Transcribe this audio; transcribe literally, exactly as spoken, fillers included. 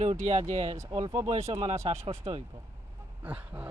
উঠিয়া যে অল্প বয়সে মানে শ্বাসকষ্ট হইব। আহা।